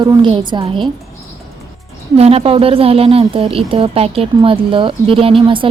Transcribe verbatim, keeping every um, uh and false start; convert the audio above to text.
करून घ्यायचं आहे. धना पावडर झाल्यानंतर इथं पॅकेटमधलं बिर्याणी मसाला.